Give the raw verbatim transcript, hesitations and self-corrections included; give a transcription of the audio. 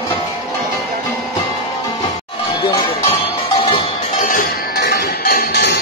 ଉଦ୍ୟମ କରିବୁ।